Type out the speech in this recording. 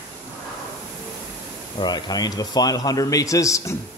All right, coming into the final 100 meters.